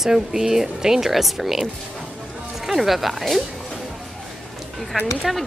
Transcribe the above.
Also be dangerous for me. It's kind of a vibe. You kind of need to have a